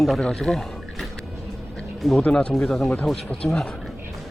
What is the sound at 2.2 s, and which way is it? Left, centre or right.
Speech, centre.